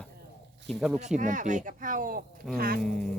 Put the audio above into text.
กินกับลูกชิ้นนั่นติ ใบกะเพรา อืม